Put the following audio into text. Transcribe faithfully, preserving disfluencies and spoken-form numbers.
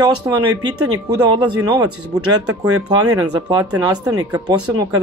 Osnovano je pitanje kuda odlazi novac iz budžeta koji je planiran za plate nastavnika, posebno kada